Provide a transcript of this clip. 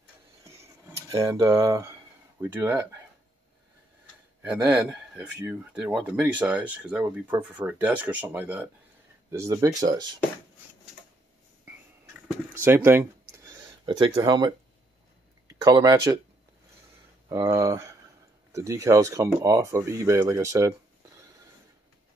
And we do that. And then, if you didn't want the mini size, because that would be perfect for a desk or something like that, this is the big size. Same thing. I take the helmet, color match it. The decals come off of eBay, like I said.